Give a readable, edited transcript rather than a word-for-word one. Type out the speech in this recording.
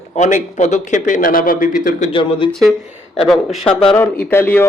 অনেক পদক্ষেপে নানাভাবে বিতর্কের জন্ম দিচ্ছে এবং সাধারণ ইতালীয়।